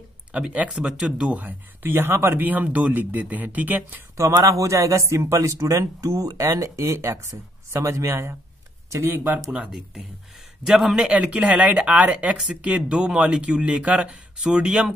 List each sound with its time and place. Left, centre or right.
0.3 s speech: centre
4.2 s a man's voice: right
9.1 s speech: right
10.6 s a man's voice: centre
11.1 s speech: centre